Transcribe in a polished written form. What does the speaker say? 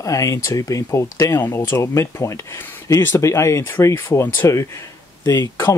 AN2 being pulled down or to midpoint. It used to be AN3, 4 and 2. The